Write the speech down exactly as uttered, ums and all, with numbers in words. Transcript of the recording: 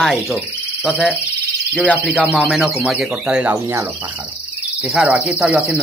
Y todo. Entonces, yo voy a explicar más o menos cómo hay que cortarle la uña a los pájaros. Fijaros, aquí estoy yo haciendo